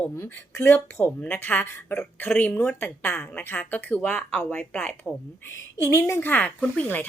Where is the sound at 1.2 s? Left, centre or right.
Left.